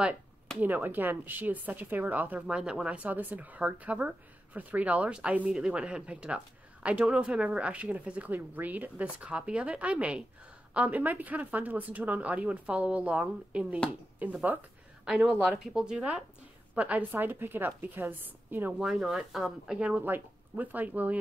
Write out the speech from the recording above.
But, you know, again, she is such a favorite author of mine that when I saw this in hardcover for $3, I immediately went ahead and picked it up. I don't know if I'm ever actually going to physically read this copy of it. I may. It might be kind of fun to listen to it on audio and follow along in the book. I know a lot of people do that, but I decided to pick it up because, you know, why not? Again, with like Lillian.